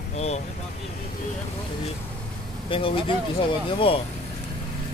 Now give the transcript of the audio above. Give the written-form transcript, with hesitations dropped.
Aw. Heng ho hi duty ho an nia maw.